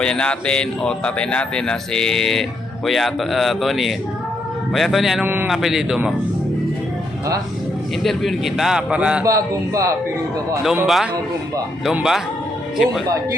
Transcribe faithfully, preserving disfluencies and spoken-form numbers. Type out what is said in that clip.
Kuya natin o tatay natin na si Kuya uh, Tony. Kuya Tony, anong apelyido mo? Ha? Interview kita para Gumba, Gumba, apelyido ko. Lomba? Antonio Gumba. Lomba? Si Gumba,